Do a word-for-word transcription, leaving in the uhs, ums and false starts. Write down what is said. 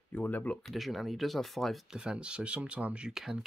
your level up condition, and he does have five defense, so sometimes you can